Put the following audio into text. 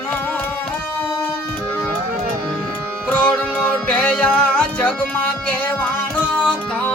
ક્રોડ મોઢે આ જગમાં કહેવાનો.